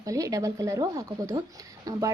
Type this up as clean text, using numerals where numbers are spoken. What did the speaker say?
Double colour ಹಾಕೋಬೋದು.